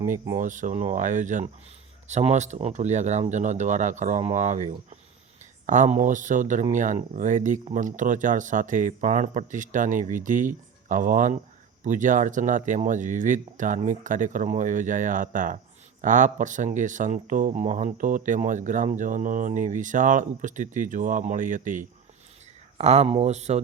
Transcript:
ધાર્મિક મહોત્સવનું આયોજન સમસ્ત ઉંટુલિયા ગ્રામજનો દ્વારા કરવામાં આવ્યું. આ મહોત્સવ દરમિયાન વૈદિક મંત્રોચ્ચાર સાથે પ્રાણ પ્રતિષ્ઠાની વિધિ, હવન, પૂજા અર્ચના તેમજ વિવિધ ધાર્મિક કાર્યક્રમો યોજાયા હતા. આ પ્રસંગે સંતો, મહંતો તેમજ ગ્રામજનોની વિશાળ ઉપસ્થિતિ જોવા મળી હતી. આ મહોત્સવ.